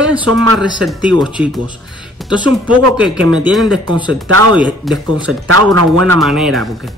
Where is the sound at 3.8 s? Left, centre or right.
Centre.